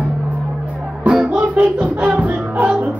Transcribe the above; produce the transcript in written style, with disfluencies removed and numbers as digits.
One makes them happy, others.